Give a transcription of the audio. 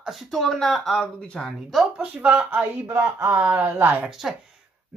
Si torna a 12 anni, dopo si va a Ibra all'Ajax, cioè.